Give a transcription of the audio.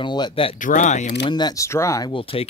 Gonna let that dry, and when that's dry, we'll take